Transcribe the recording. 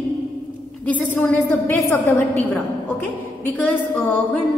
This is known as the base of the vertebra, okay, because when